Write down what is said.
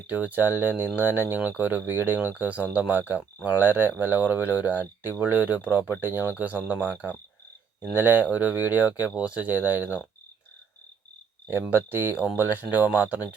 YouTube ചാനലിൽ നിന്ന് തന്നെ നിങ്ങൾക്കൊരു വീട് നിങ്ങൾക്ക് സ്വന്തമാക്കാം. വളരെ വില കുറവിൽ ഒരു അടിപൊളി ഒരു പ്രോപ്പർട്ടി നിങ്ങൾക്ക് സ്വന്തമാക്കാം. ഇന്നലെ ഒരു വീഡിയോ ഒക്കെ പോസ്റ്റ് ചെയ്തായിരുന്നു. 89 ലക്ഷം രൂപ മാത്രം.